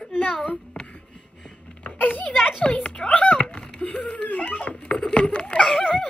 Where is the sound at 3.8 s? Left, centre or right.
Left.